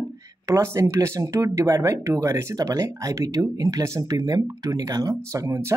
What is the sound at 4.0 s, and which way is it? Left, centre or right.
Speech, right.